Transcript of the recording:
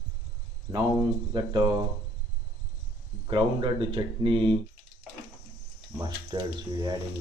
Now that grounded chutney, mustard seed adding.